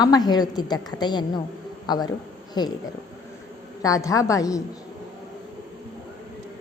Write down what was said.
ರಾಮ ಹೇಳುತ್ತಿದ್ದ ಕಥೆಯನ್ನು ಅವರು ಹೇಳಿದರು. ರಾಧಾಬಾಯಿ.